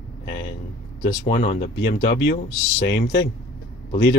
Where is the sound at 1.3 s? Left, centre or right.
Left.